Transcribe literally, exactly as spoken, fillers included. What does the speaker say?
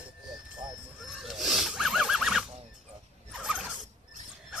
For like five minutes, uh, I got a client.